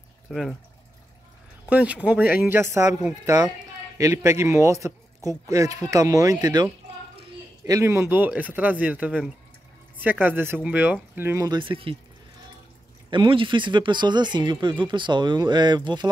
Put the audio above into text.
Tá vendo? Quando a gente compra, a gente já sabe como que tá. Ele pega e mostra, tipo, o tamanho, entendeu? Ele me mandou essa traseira, tá vendo? Se a casa desse algum BO, ele me mandou isso aqui. É muito difícil ver pessoas assim, viu, pessoal? Eu vou falar.